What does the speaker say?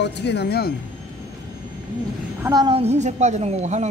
어떻게 하냐면 하나는 흰색 빠지는 거고 하나는